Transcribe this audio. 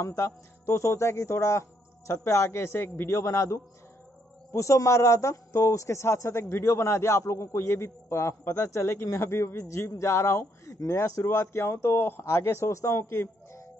था तो सोचा कि थोड़ा छत पे आके ऐसे एक वीडियो बना दूं। पुशअप मार रहा था तो उसके साथ साथ एक वीडियो बना दिया, आप लोगों को ये भी पता चले कि मैं अभी अभी जिम जा रहा हूँ, नया शुरुआत किया हूँ। तो आगे सोचता हूँ कि।